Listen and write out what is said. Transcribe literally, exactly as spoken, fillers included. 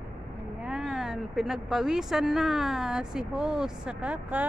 Ayan, pinagpawisan na si host sa kaka.